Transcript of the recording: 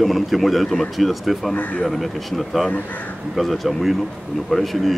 Mwanamke mmoja anaitwa Matilda Stefano, yeye ana miaka 25, mkazi wa Chamwino. Kwenye operation hii.